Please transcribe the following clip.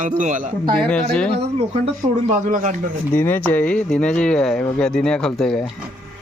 सांगतो तुम्हाला. दिन्याचे. लोखंडच तोडून बाजूला काढलं. दिन्याची आहे, दिन्याची आहे. बघा, दिन्या खोलतोय काय.